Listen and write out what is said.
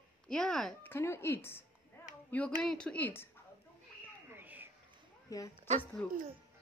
Yeah, can you eat? You are going to eat? Yeah, just look.